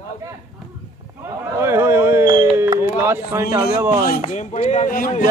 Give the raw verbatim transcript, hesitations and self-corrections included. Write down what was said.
ओए होए होए, लास्ट पॉइंट आ गया भाई। गेम पॉइंट आ गया।